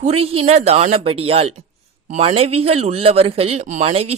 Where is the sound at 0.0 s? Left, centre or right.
Right.